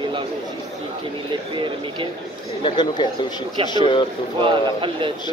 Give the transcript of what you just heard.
La logistique، كاينين les permis، كاين. الا كانوا كيعطيو شي تيشيرت ولا. Voilà، بحال.